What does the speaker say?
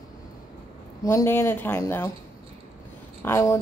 One day at a time, though. I will